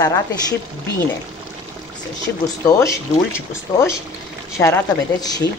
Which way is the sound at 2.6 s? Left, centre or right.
Centre.